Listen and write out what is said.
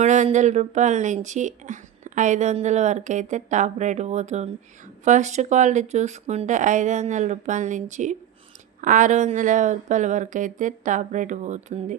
300 రూపాయల నుంచి 500 వరకు అయితే టాప్ రేటు పోతుంది. ఫస్ట్ క్వాలిటీ చూసుకుంటే 500 రూపాయల నుంచి 650 రూపాయల వరకు అయితే టాప్ రేటు పోతుంది.